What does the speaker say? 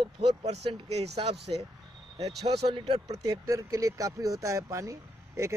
4% के हिसाब से 600 लीटर प्रति हेक्टेयर के लिए काफ़ी होता है पानी। एक।